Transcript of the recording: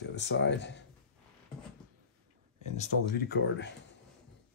The other side and install the video card.